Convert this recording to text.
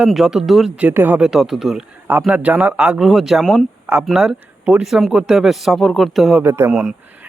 যত দূর যেতে হবে তত দূর। আপনার জানার আগ্রহ যেমন, আপনার পরিশ্রম করতে হবে, সফর করতে হবে তেমন।